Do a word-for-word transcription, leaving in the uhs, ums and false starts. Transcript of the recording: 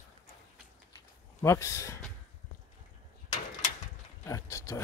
Max. Eto, to je.